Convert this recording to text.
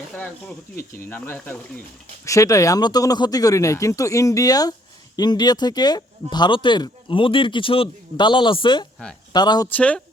কোনো ক্ষতি করছি না আমরা, হেতা ক্ষতি করি। সেটাই, আমরা তো কোনো ক্ষতি করি নাই, কিন্তু ইন্ডিয়া থেকে ভারতের মোদির কিছু দালাল আছে, তারা হচ্ছে।